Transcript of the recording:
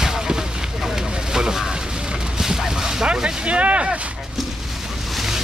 分了。来，开始。